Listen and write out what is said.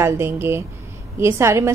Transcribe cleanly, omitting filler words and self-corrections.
डाल देंगे। ये सारे।